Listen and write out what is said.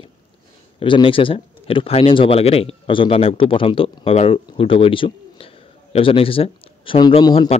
তাৰপিছত নেক্সট আছে, সেইটো ফাইনেন্স হ'ব লাগে দেই, অজন্তা নেওগটো প্ৰথমটো মই বাৰু শুদ্ধ কৰি দিছোঁ। তাৰপিছত নেক্সট আছে চন্দ্ৰমোহন।